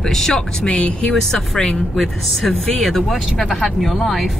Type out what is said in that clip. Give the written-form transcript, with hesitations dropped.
But shocked me, he was suffering with severe, the worst you've ever had in your life,